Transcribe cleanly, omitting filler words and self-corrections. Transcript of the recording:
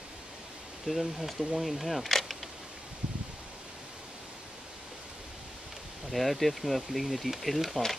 Det er den her store en her. Og det er definitivt i hvert fald en af de ældre.